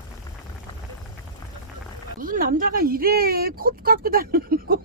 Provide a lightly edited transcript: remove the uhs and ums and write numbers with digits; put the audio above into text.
무슨 남자가 이래. 컵 갖고 다니는 거.